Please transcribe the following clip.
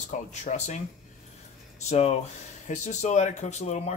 It's called trussing. So it's just so that it cooks a little more